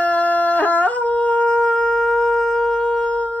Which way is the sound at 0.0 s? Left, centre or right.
Left.